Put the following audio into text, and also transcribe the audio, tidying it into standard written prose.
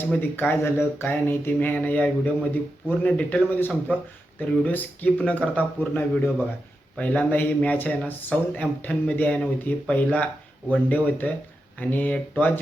मध्ये काय झालं काय नाही ते मी आहे ना या व्हिडिओमध्ये पूर्ण डिटेलमध्ये सांगतो, तर व्हिडिओ स्किप न करता पूर्ण व्हिडिओ बघा. पहिल्यांदा ही मॅच आहे ना साऊथहॅम्प्टनमध्ये आहे ना होती, पहिला वन डे होतं आणि टॉस.